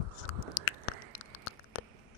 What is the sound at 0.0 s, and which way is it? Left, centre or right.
Chewing, left.